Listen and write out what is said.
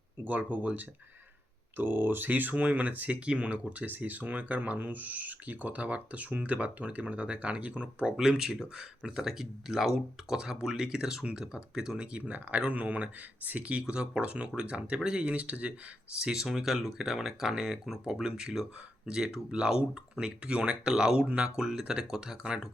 গল্প বলছে। তো সেই সময় মানে সে কী মনে করছে, সেই সময়কার মানুষ কি কথাবার্তা শুনতে পারতো নাকি, মানে তাদের কানে কি কোনো প্রবলেম ছিল, মানে তারা কি লাউড কথা বললেই কি তারা শুনতে পেতো নাকি, মানে I don't know, মানে সে কি কোথাও পড়াশোনা করে জানতে পেরেছে এই জিনিসটা যে সেই সময়কার লোকেরা মানে কানে কোনো প্রবলেম ছিল, যে একটু লাউড, মানে একটু কি অনেকটা লাউড না করলে তাদের কথা কানে ঢোকে।